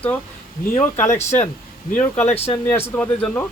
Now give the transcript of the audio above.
New collection নিয়ে আসছে তোমাদের জন্য।